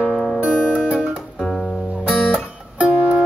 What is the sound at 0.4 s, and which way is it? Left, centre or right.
Music, centre.